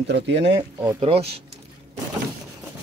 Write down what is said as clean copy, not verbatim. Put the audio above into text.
Dentro tiene otros.